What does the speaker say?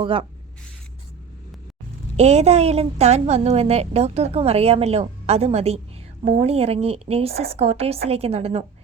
പോകാം. ഏതായാലും താൻ വന്നുവെന്ന് ഡോക്ടർക്കും അറിയാമല്ലോ, അത് മതി. മോളി ഇറങ്ങി നേഴ്സസ് ക്വാർട്ടേഴ്സിലേക്ക് നടന്നു.